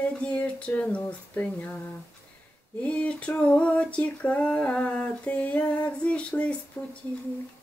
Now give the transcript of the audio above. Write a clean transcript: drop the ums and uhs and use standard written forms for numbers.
Дівчину спиня. І чого тікати, як зійшлись путі?